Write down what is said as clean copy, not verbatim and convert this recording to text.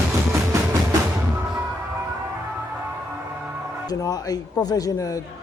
ကျွန်တော်အဲ့ professional